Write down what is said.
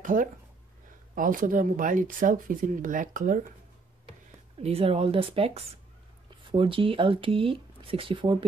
Color. Also the mobile itself is in black color. These are all the specs. 4G LTE, 64-bit.